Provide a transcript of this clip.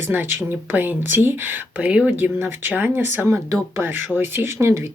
Призначенні пенсії періодів навчання саме до 1 січня.